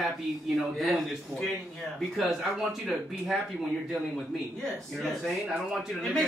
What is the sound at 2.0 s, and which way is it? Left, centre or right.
Speech, centre.